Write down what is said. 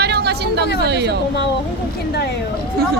촬영하신다면서요. 고마워. 홍콩 캔다예요.